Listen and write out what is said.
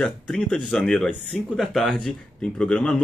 Dia 30 de janeiro, às 5 da tarde, tem programa novo.